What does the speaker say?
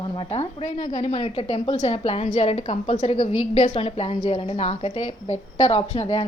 అనమాట. ఎప్పుడైనా కానీ మనం ఇట్లా టెంపుల్స్ అయినా ప్లాన్ చేయాలంటే కంపల్సరీగా వీక్ డేస్లోనే ప్లాన్ చేయాలండి. నాకైతే బెటర్ ఆప్షన్ అదే.